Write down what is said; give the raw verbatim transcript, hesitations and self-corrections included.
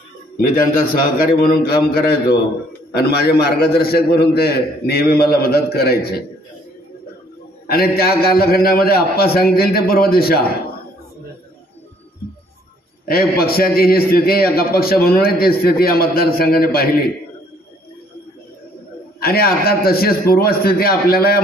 मी त्यांचा सहकारी म्हणून काम करायचो आणि माझे मार्गदर्शक म्हणून ते नेहमी मला मदत करायचे. आणि त्या कालखंडामध्ये आप्पा सांगतील ते पूर्व दिशा. एक पक्षाची ही स्थिती, एक अपक्ष म्हणूनही ती स्थिती या मतदारसंघाने पाहिली आणि आता तशीच पूर्वस्थिती आपल्याला या.